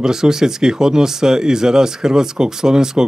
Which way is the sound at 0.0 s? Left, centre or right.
Centre.